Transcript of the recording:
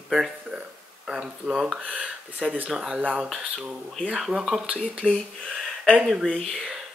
Birth vlog. They said it's not allowed. So yeah, welcome to Italy. Anyway.